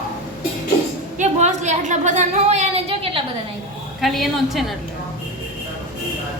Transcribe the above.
એ boss લે, આટલા બધા ન હોય. આને જો કેટલા બધા નાખ્યા. ખાલી એનો જ છે ને એટલે.